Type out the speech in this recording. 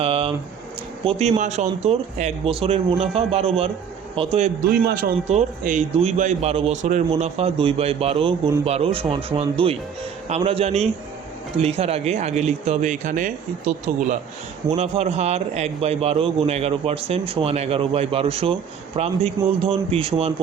প্রতি মাস অন্তর এক বছরের মুনাফা 12 বার, অতএব 2 মাস অন্তর এই 2/12 বছরের মুনাফা 2/12 গুণ 12 সমান সমান 2। আমরা জানি লেখার আগে আগে লিখতে হবে এখানে তথ্যগুলা। মুনাফার হার 1/12 গুণ 11% সমান 11/1200। প্রারম্ভিক মূলধন পি সমান।